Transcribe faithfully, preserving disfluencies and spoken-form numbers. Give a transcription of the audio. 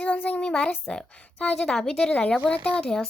선생님이 말했어요. 자, 이제 나비들을 날려보낼 때가 되었어요.